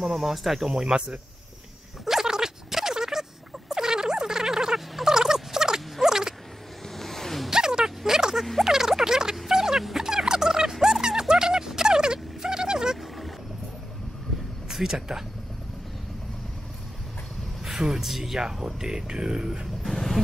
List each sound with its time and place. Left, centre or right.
0.0 s speech: centre
0.7 s speech: centre
2.0 s gargling: centre
4.7 s a sound: centre
5.1 s rodents: centre
7.0 s a sound: centre
7.4 s a sound: centre
8.6 s music: centre
9.8 s a sound: centre
14.7 s speech: centre
17.6 s speech: centre
19.8 s vehicle: centre